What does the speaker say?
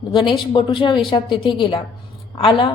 गणेश बटूच्या वेशात तेथे गेला. आला.